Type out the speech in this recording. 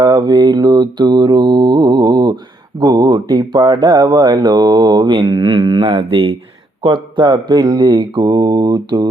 వెలుతురు, గూటి పడవలో విన్నది కొత్త పెళ్లి కూతురు.